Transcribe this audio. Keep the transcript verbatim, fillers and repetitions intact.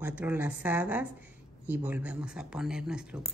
Cuatro lazadas y volvemos a poner nuestro